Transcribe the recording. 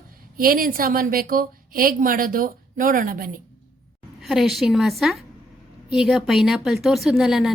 ಏನೇನು ಸಾಮಾನು ಬೇಕು, ಹೇಗೆ ಮಾಡೋದು ನೋಡೋಣ ಬನ್ನಿ. ಹರೇ ಶ್ರೀನಿವಾಸ. ಈಗ ಪೈನಾಪಲ್ ತೋರಿಸಿದ್ನಲ್ಲ ನಾನು.